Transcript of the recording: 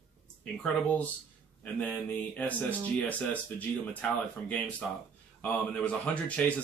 Incredibles, and then the SSGSS Vegeta Metallic from GameStop. And there was 100 chases.